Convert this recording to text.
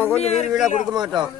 கொண்டு வீடு வீடாக கொடுக்க மாட்டோம்.